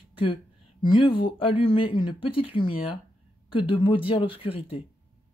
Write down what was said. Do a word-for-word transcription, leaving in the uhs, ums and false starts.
Que mieux vaut allumer une petite lumière que de maudire l'obscurité.